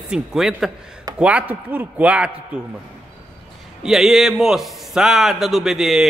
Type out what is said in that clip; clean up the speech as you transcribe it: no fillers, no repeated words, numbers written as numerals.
50 4x4, turma. E aí, moçada do BDM?